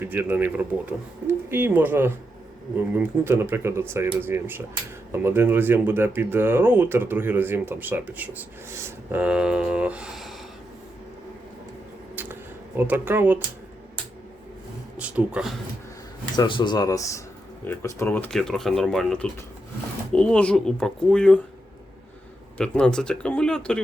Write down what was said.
Під'єднаний в роботу. І можна вимкнути, наприклад, оцей роз'єм ще. Там один роз'єм буде під роутер, другий роз'єм там ще під щось. Отака от штука. Це все зараз якось проводки трохи нормально тут уложу, упакую. 15 акумуляторів.